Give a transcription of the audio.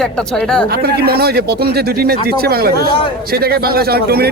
একটা ছয়। এটা আপনার কি মনে হয় যে প্রথম যে দুটি ম্যাচ জিতছে বাংলাদেশ, সেই জায়গায় বাংলাদেশ অনেক ডমিনেট?